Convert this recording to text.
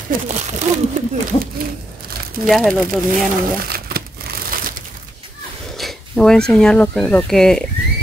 Ya se los durmieron ya. Les voy a enseñar lo que.